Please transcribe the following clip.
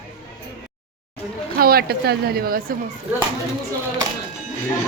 खाऊ वाटप चालू झाले बघा समोसे.